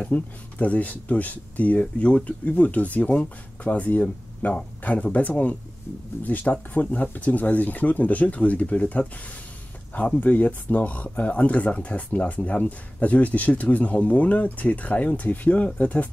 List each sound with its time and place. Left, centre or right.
0.1 s speech: left